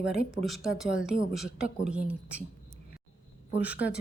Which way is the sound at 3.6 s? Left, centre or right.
Centre.